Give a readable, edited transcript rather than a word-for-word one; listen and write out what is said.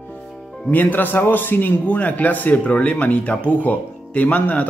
Mientras a vos sin ninguna clase de problema ni tapujo te mandan a